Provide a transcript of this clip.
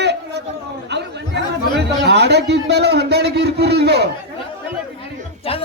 ಆಡಕ್ಕಿದ್ಮೇಲೆ ಹೊಂದಾಣಿಕೆ ಇರ್ತೀರಿ ಇದು.